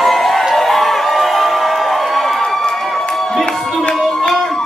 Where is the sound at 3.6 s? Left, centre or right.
Centre.